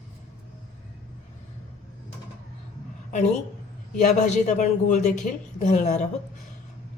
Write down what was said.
आणि या भाजीत आपण गूळ देखील घालणार आहोत.